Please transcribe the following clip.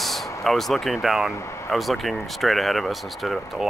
I was looking down, I was looking straight ahead of us instead of at the